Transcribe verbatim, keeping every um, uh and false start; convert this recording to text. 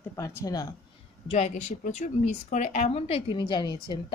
পারছে না। জয়কে সে প্রচুর মিস করে, এমনটাই তিনি জানিয়েছেন।